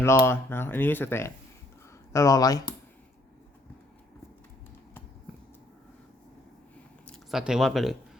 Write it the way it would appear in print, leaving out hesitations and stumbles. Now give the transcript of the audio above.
รอนะอันนี้ stand แล้วรอ ride สัตว์เทว่าไปเลย